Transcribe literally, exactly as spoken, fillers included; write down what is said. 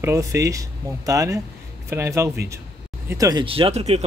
Pra vocês montarem e finalizar o vídeo. Então, gente, já troquei o